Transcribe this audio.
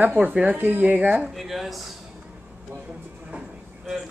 Por fin aquí llega. Hey guys. Welcome to camping.